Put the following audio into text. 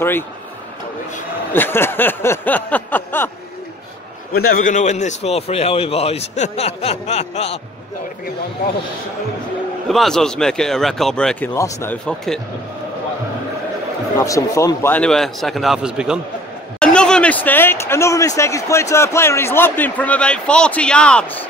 3. We're never going to win this 4-3, are we, boys? We might as well just make it a record-breaking loss now, fuck it. Have some fun. But anyway, second half has begun. Another mistake, another mistake. He's played to a player and he's lobbed him from about 40 yards.